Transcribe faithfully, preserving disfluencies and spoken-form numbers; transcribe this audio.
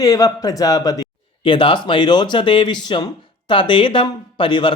ദേവ Prajapati. യഥാസ്മൈ രോചതേ വിശ്വം തഥേദം പരിവർ.